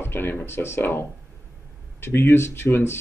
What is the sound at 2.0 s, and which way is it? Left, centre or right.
Speech, left.